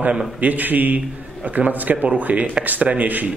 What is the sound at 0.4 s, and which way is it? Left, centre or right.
A man's voice, right.